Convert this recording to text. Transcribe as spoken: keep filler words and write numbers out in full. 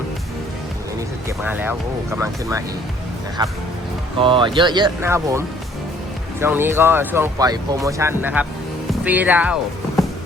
อันนี้คือเก็บมาแล้วโอ้กำลังขึ้นมาอีกนะครับ ก็เยอะๆนะครับผม ช่วงนี้ก็ช่วงปล่อยโปรโมชั่นนะครับ ฟรีดาวน์